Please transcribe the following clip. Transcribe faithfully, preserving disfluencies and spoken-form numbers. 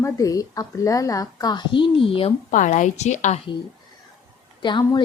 मध्ये आपल्याला काही नियम पाळायचे आहे. त्यामुळे.